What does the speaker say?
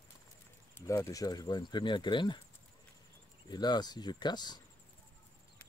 Là déjà, je vois une première graine. Et là, si je casse,